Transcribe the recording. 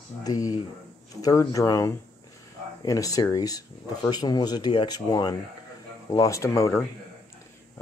The third drone in a series. The first one was a DX1, lost a motor.